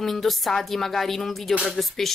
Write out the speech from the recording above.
Indossati magari in un video proprio specifico.